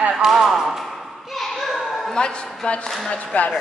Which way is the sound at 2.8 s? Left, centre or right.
Centre.